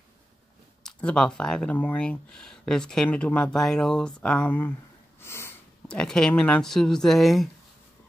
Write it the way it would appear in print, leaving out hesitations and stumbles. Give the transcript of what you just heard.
It's about 5 in the morning. I just came to do my vitals. I came in on Tuesday.